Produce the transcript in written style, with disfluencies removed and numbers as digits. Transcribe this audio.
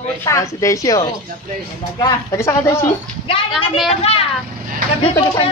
Ah, si Daisy, oh. Taga saan ka, Daisy? Gano'n ka dito ka? Hindi, taga saan?